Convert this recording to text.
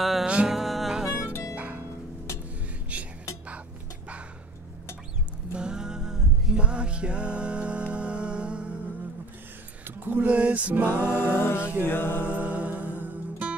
Magia. Tu culo es magia.